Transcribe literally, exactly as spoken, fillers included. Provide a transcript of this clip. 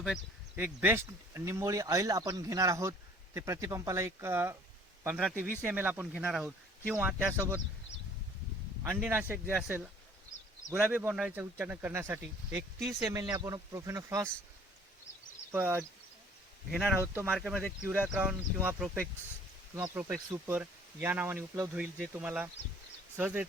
एक best निंबोळी oil आपण घेणार आहोत. ते प्रतिपंपाला एक पंधरा ते वीस एम एल आपण घेणार आहोत किंवा त्यासोबत अंडीनाशक जे असेल, गुलाबी बोंडाळीचं उच्चाटन करण्यासाठी एक तीस एम एलने आपण प्रोफेनोफॉस प घेणार आहोत. तो मार्केटमध्ये क्युराक्रॉन किंवा प्रोपेक्स किंवा प्रोपेक्स सुपर या नावाने उपलब्ध होईल, जे तुम्हाला सहज.